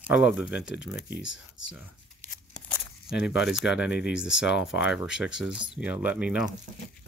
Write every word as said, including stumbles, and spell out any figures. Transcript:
I love the vintage Mickeys. So anybody's got any of these to sell, five or sixes, you know, let me know.